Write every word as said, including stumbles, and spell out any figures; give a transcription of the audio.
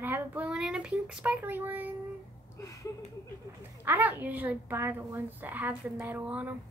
I have a blue one and a pink sparkly one. I don't usually buy the ones that have the metal on them.